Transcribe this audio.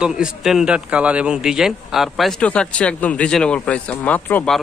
একদম standard colour এবং design, আর প্রাইসটাও থাকছে একদম রিজনেবল প্রাইস, মাত্র।